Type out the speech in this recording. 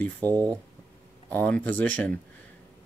The full on position.